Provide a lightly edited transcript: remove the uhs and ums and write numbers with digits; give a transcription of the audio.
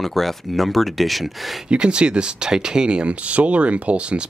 Chronograph numbered edition. You can see this titanium solar impulse.